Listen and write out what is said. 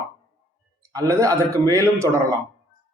அல்லது அதற்கு மேலும் தொடரலாம்.